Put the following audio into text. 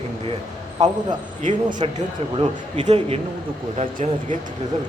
ಹಿಂದೆ ಅವರ ಏನೋ ಷಡ್ಯಂತ್ರಗಳು ಇದೆ ಎನ್ನುವುದು ಕೂಡ ಜನರಿಗೆ ತಿಳಿದ.